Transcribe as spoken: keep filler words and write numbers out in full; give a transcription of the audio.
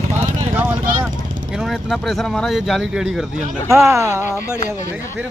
दिखाओ हल्का सा, इन्होंने इतना प्रेशर मारा, ये जाली टेढ़ी कर दी अंदर। हाँ बढ़िया बढ़िया। लेकिन फिर।